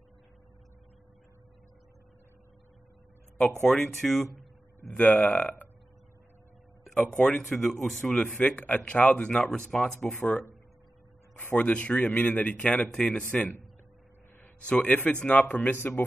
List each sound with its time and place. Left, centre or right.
3.7 s speech: centre
4.9 s speech: left
6.9 s speech: centre
8.1 s speech: left
9.4 s speech: centre
10.0 s speech: left
11.5 s speech: left
12.9 s speech: centre
14.7 s speech: left
15.4 s speech: left